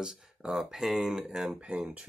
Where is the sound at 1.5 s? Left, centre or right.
Right.